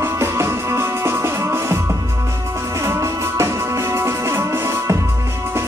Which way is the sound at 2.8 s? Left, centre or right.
Right.